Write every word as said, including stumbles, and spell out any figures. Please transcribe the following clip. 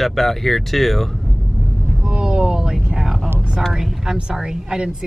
Up out here too. Holy cow. Oh, sorry. I'm sorry. I didn't see.